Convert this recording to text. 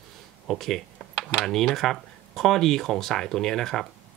โอเค ประมาณนี้นะครับ ข้อดีของสายตัวนี้นะครับ